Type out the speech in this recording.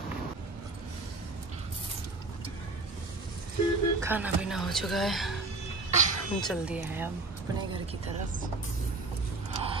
खाना पीना हो चुका है, हम चल दिए हैं अब अपने घर की तरफ।